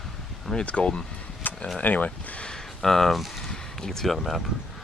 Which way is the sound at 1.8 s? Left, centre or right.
Left.